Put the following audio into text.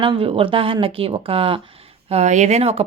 మనం ఉదాహరణకి ఏదైనా ఒక.